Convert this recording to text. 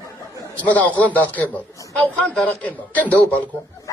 Tma tɛewqeḍ anda ara teqqimeḍ? Ɛewqeɣ anda ara qqimeɣ. Qqim ddaw ubalku.